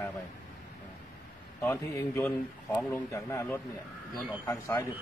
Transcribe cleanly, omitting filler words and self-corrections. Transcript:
ไป ตอนที่เองโยนของลงจากหน้ารถเนี่ยโยนออกทางซ้ายหรือ